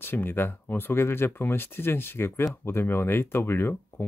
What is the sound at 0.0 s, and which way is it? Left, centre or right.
Speech, left.